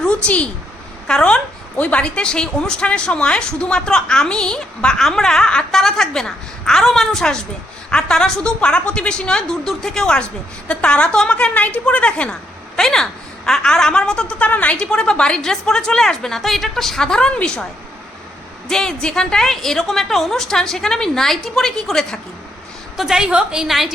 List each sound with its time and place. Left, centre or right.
0.0 s a woman's voice: centre
12.7 s a sound: centre
13.6 s a woman's voice: centre
18.7 s a woman's voice: centre
23.0 s a woman's voice: centre
23.6 s a woman's voice: centre